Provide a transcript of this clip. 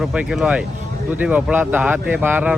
रुपये किलो आहे. दुधी भोपळा 10 ते 12.